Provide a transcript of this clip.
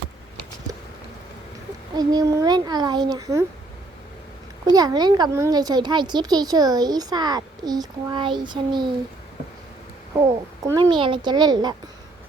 ไอ้นิวมึงเล่นอะไรเนี่ยฮะ กูอยากเล่นกับมึงเฉยๆถ่ายคลิปเฉยๆอีสัตว์อีควายอีชะนี โหกูไม่มีอะไรจะเล่นละ